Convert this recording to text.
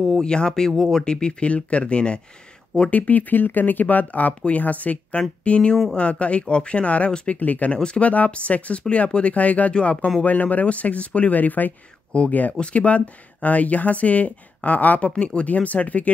यहाँ पे वो OTP fill कर देना है। OTP fill करने के बाद आपको यहाँ से कंटिन्यू का एक ऑप्शन आ रहा है, उस पर क्लिक करना है। उसके बाद आप सक्सेसफुली आपको दिखाएगा जो आपका मोबाइल नंबर है वो सक्सेसफुली वेरीफाई हो गया है। उसके बाद यहाँ से आप अपनी उद्यम सर्टिफिकेट।